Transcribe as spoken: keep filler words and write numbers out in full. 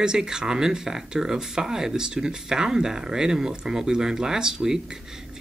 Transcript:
Is a common factor of five. The student found that, right? And from what we learned last week, if